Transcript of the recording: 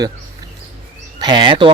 แผลตัว